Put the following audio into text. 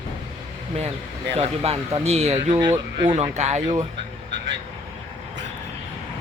แม่น แม่น จอดอยู่บ้านตอนนี้อยู่อู่หนองกาอยู่